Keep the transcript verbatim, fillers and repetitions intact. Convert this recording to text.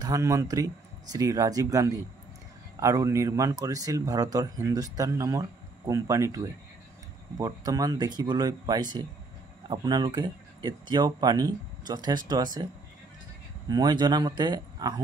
প্ৰধানমন্ত্ৰী শ্ৰী ৰাজীৱ গান্ধী আৰু নিৰ্মাণ কৰিছিল ভাৰতৰ হিন্দুস্তান নামৰ কোম্পানীটোৱে। বৰ্তমান দেখিবলৈ পাইছে আপোনালোকে, এতিয়াও পানী যথেষ্ট আছে। মই জনামতে আহোম।